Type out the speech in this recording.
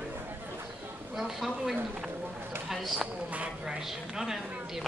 Well, following the war, the post-war migration not only